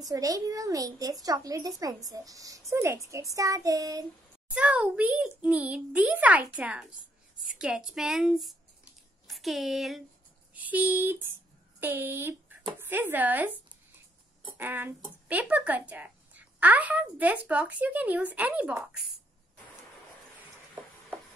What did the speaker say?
Today we will make this chocolate dispenser. So let's get started. So we need these items: sketch pens, scale, sheets, tape, scissors and paper cutter. I have this box, you can use any box.